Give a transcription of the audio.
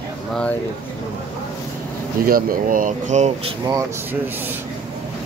Mighty. You got me, well, Cokes, Monsters.